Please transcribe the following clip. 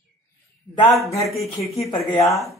डाकघर की खिड़की पर गया।